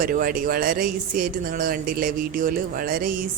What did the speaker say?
പരിപാടി. വളരെ ഈസി ആയിട്ട് നിങ്ങൾ കണ്ടില്ലേ വീഡിയോയിൽ, വളരെ ഈസി.